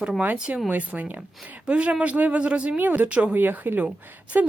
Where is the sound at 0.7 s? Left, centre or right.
Right.